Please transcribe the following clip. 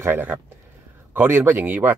ใครล่ะครับ ขอเรียนว่าอย่างนี้ว่า